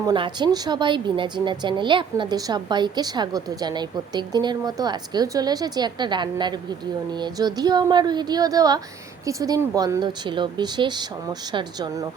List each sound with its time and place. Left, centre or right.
0.0 s speech: centre